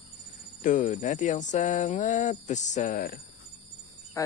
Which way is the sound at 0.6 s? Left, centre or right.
Left.